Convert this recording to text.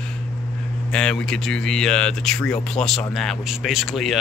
And we could do the Trio Plus on that, which is basically